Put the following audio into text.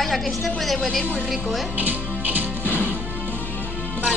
Vaya, que este puede venir muy rico, ¿eh? Vale.